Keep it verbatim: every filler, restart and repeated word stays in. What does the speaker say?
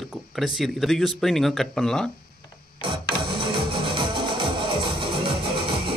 இருக்கும் கடைசி இது. இதை யூஸ் பண்ணி நீங்கள் கட் பண்ணலாம்.